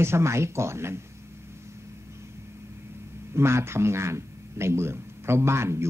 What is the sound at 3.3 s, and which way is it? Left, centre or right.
A man's voice, right.